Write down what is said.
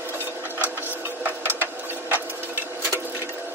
(no speech)